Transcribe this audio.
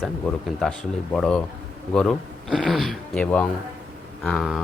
গরু কিন্তু আসলে বড় গরু এবং।